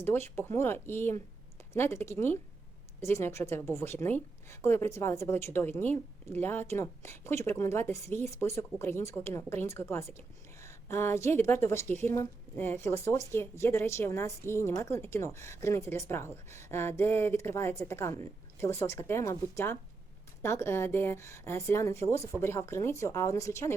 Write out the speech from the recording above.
Дощ, похмуро і, знаєте, в такі дні, звісно, якщо це був вихідний, коли я працювала, це були чудові дні для кіно. Хочу порекомендувати свій список українського кіно, української класики. Є відверто важкі фільми, філософські. Є, до речі, у нас і німе кіно "Криниця для спраглих", де відкривається така філософська тема буття, так, де селянин-філософ оберігав криницю, а односельчани